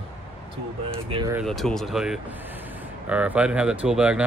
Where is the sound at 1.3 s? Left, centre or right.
Centre.